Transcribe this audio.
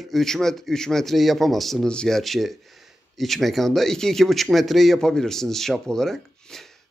3 metreyi yapamazsınız gerçi iç mekanda. 2-2,5 metreyi yapabilirsiniz çap olarak.